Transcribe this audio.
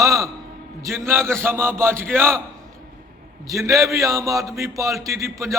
ہاں، جنا کو سماں بچ گیا، جنے وی عام آدمی پارٹی دی پنجاب۔